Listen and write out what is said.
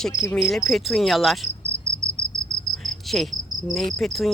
Çekimiyle petunyalar. Petunya.